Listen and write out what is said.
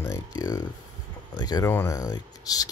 I give, like, I don't want to, like,